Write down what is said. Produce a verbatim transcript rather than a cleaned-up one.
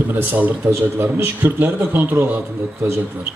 Saldırtacaklarmış. Kürtleri de kontrol altında tutacaklar.